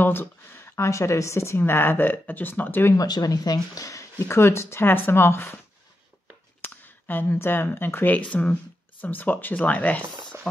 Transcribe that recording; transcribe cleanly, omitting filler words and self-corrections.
Old eyeshadows sitting there that are just not doing much of anything. You could tear some off and create some swatches like this.